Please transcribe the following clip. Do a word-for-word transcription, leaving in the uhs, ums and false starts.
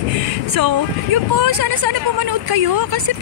So, yun po, sana-sana po manood kayo kasi.